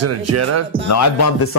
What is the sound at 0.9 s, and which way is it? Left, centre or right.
Speech, left.